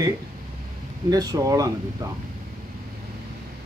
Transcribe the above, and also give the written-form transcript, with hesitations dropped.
ഇതിന്റെ ഷോളാണിത് കേട്ടോ.